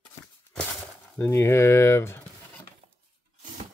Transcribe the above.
Then you have